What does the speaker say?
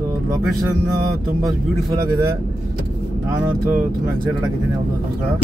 Location ತುಂಬ beautiful ಆಗಿದೆ. ನಾನಂತೂ ತುಂಬ ಎಕ್ಸೈಟೆಡ್ ಆಗಿದ್ದೀನಿ ಅದಕ್ಕೋಸ್ಕರ.